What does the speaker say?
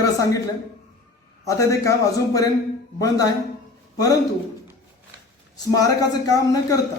सांगितलं. आता ते काम अजूनपर्यंत बंद आहे, परंतु स्मारकाचं काम न करता.